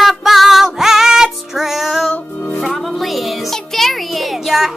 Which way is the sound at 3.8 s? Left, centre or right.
Centre.